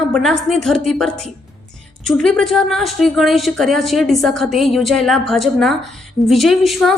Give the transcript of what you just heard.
બનાસની ધરતી પરથી ચૂંટણી પ્રચારના શ્રી ગણેશ કર્યા છે. ડીસા ખાતે યોજાયેલા ભાજપના વિજય વિશ્વાસ.